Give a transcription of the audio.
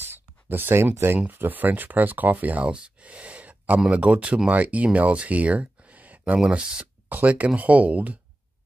The same thing, the French Press Coffee House. I'm going to go to my emails here, and I'm going to click and hold.